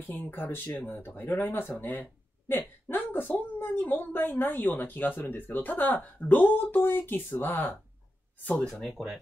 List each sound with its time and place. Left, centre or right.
0.1 s a woman's voice: left
9.0 s speech: centre